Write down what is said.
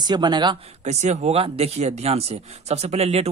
कैसे बनेगा, कैसे होगा, देखिए ध्यान से। सबसे पहले लेट।